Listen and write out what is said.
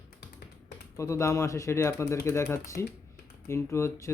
কত দাম আসে সেটাই আপনাদেরকে দেখাচ্ছি। ইন্টু হচ্ছে।